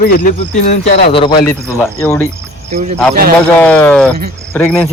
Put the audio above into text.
घेतली तू 3 आणि 4 हजार रुपये देते तुला एवढी. आपण बघ, प्रेग्नेन्सी.